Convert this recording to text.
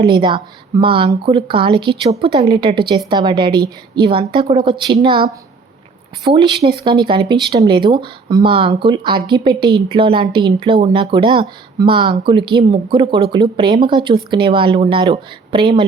లేదా? మా అంకుల్ కాలికి చెప్పు తగిలేటట్టు చేస్తావా డాడీ? ఇవంతా కూడా ఒక చిన్న ఫూలిష్నెస్గా నీకు అనిపించడం లేదు. మా అంకుల్ అగ్గిపెట్టి ఇంట్లో లాంటి ఇంట్లో ఉన్నా కూడా మా అంకుల్కి ముగ్గురు కొడుకులు ప్రేమగా చూసుకునే వాళ్ళు ఉన్నారు. ప్రేమలు.